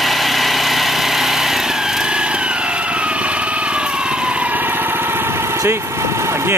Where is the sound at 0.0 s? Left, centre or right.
Centre; by 5.3 s right.